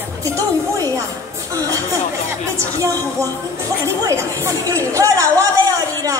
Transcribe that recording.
伫佗位买啊？买一支仔予我，我共你买啦。好啦，我买予你啦。